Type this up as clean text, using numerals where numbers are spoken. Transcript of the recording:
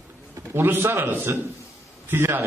Uluslararası ticaret.